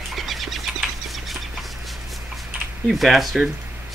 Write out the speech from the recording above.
You bastard.